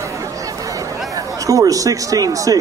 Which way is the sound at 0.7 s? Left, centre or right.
Right.